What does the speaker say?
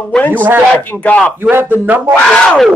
Wentz, Dak, and Goff. You have the number one.